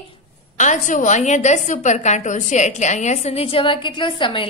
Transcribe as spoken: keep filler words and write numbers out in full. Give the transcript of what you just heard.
આ જુઓ, અહીંયા દસ ઉપર કાંટો છે, એટલે અહીંયા સુધી જવા કેટલો સમય?